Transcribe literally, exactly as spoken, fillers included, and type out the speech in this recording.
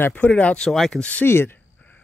I put it out so I can see it.